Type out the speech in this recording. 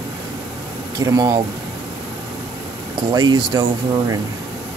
Get them all glazed over and